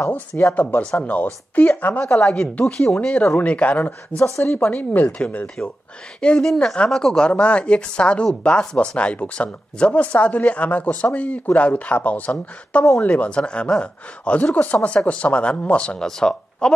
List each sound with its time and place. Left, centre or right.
0.6 s speech: left
4.2 s speech: left
4.6 s speech: left
6.4 s speech: centre